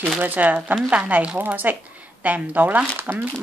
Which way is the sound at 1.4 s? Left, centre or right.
Right.